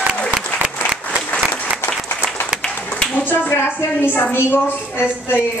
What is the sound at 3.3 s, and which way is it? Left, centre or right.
A woman's voice, left.